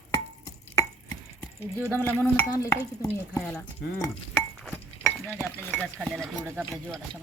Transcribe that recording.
जीव दमला म्हणूनच आणले काय की तुम्ही हे खायला? जाऊ दे, आपल्या एक घास खाल्लेला तेवढंच आपल्या जीवाला.